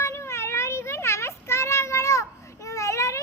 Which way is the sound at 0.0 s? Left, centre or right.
Left.